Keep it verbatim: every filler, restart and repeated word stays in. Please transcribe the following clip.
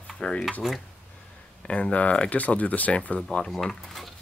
Very easily. And uh, I guess I'll do the same for the bottom one.